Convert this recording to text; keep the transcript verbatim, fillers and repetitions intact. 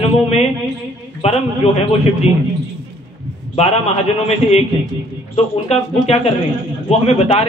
में परम जो है वो शिव जी हैं, बारह महाजनों में से एक है। तो उनका वो क्या कर रहे हैं, वो हमें बता रहे।